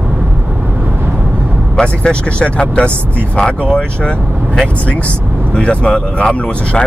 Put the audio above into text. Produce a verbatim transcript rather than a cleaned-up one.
Was ich festgestellt habe, dass die Fahrgeräusche rechts, links, durch dass man rahmenlose Scheiben